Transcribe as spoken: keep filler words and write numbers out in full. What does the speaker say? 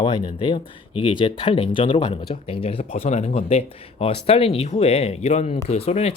나와 있는데요. 이게 이제 탈냉전으로 가는 거죠. 냉전에서 벗어나는 건데 어, 스탈린 이후에 이런 그 소련의